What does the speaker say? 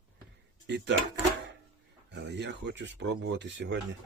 І так, але я хочу спробувати сьогодні.